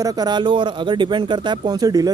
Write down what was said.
करा लो, और अगर डिपेंड करता है आप कौन से डीलर।